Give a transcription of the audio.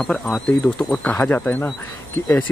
पर आते ही दोस्तों, और कहा जाता है ना कि ऐसी